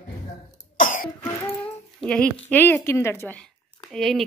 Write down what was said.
यही है Kinder Joy, यही।